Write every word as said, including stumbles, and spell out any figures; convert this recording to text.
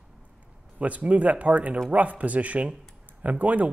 Let's move that part into rough position. I'm going to